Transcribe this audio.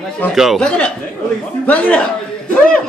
Go. Back it up. Back it up.